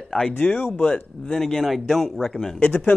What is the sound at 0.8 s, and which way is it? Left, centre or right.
Speech, left.